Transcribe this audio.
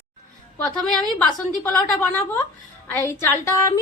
প্রথমে আমি বাসন্তী পোলাওটা বানাবো। আর এই চালটা আমি